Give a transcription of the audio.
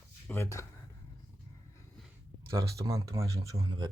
Вид. Зараз туман, то майже нічого не видно.